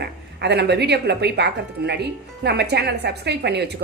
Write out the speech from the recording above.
அதை நம்ம வீடியோக்குள்ளே போய் பார்க்கறதுக்கு முன்னாடி நம்ம சேனலை சப்ஸ்கிரைப் பண்ணி வச்சுக்கோங்க.